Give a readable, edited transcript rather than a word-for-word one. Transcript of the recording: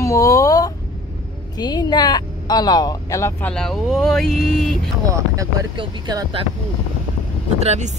Amor, Tina, olha lá, ó. Ela fala oi. Ó, agora que eu vi que ela tá com o travesseiro.